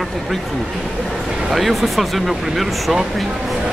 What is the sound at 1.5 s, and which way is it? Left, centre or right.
Speech, centre.